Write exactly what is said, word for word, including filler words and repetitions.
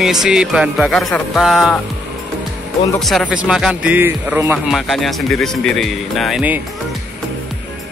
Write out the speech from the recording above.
Mengisi bahan bakar serta untuk servis makan di rumah makannya sendiri-sendiri. Nah, ini.